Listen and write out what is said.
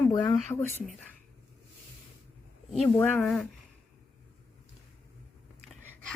모양을 하고 있습니다. 이 모양은